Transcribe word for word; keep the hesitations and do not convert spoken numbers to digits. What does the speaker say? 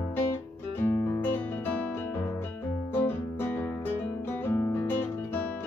(no speech)